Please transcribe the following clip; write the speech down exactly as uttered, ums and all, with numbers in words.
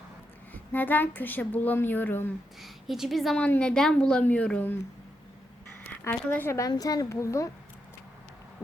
Neden köşe bulamıyorum? Hiçbir zaman neden bulamıyorum? Arkadaşlar, ben bir tane buldum.